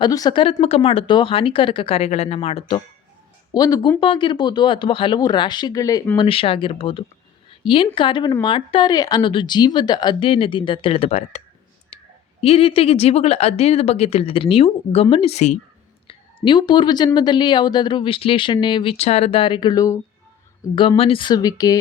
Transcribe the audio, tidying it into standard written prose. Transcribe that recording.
ಅದು ಸಕಾರಾತ್ಮಕ ಮಾಡುತ್ತೋ ಹಾನಿಕಾರಕ ಕಾರ್ಯಗಳನ್ನು ಮಾಡುತ್ತೋ? ಒಂದು ಗುಂಪಾಗಿರ್ಬೋದು ಅಥವಾ ಹಲವು ರಾಶಿಗಳೇ ಮನುಷ್ಯ ಆಗಿರ್ಬೋದು, ಏನು ಕಾರ್ಯವನ್ನು ಮಾಡ್ತಾರೆ ಅನ್ನೋದು ಜೀವದ ಅಧ್ಯಯನದಿಂದ ತಿಳಿದು ಬರುತ್ತೆ. ಈ ರೀತಿಯಾಗಿ ಜೀವಗಳ ಅಧ್ಯಯನದ ಬಗ್ಗೆ ತಿಳಿದಿದ್ರೆ ನೀವು ಗಮನಿಸಿ, ನೀವು ಪೂರ್ವಜನ್ಮದಲ್ಲಿ ಯಾವುದಾದ್ರೂ ವಿಶ್ಲೇಷಣೆ, ವಿಚಾರಧಾರೆಗಳು, ಗಮನಿಸುವಿಕೆ.